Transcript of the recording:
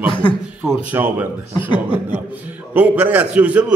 Vabbè, lasciamo perdere, lasciamo perdere. Comunque ragazzi, io vi saluto.